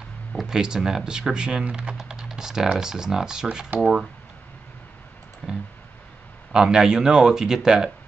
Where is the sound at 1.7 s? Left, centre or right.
Centre.